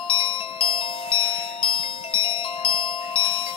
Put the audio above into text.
(no speech)